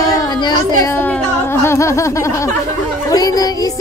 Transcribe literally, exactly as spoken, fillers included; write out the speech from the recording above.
안녕하세요. 우리는.